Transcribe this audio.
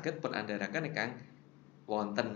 Saged pun andharaken ingkang wonten.